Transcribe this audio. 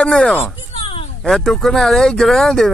Meu. É tucunaré grande.